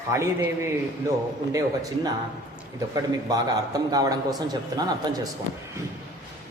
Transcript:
కాళీదేవిలో ఉండే ఒక చిన్న, ఇది ఒక్కటి మీకు బాగా అర్థం కావడం కోసం చెప్తున్నాను, అర్థం చేసుకోండి.